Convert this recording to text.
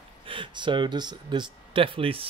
So there's definitely